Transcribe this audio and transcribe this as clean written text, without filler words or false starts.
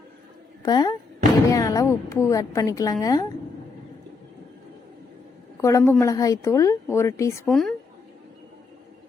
இப்போ தேவையான அளவு உப்பு ஆட் பண்ணிக்கலாங்க. குழம்பு மிளகாய் தூள் 1 டீஸ்பூன்.